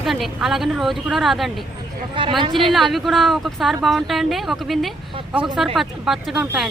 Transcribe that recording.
అలాగని రోజు కూడా రాదండి. మంచినీళ్ళు అవి కూడా ఒక్కొక్కసారి బాగుంటాయండి, ఒక బిందె ఒక్కొక్కసారి పచ్చగా ఉంటాయండి.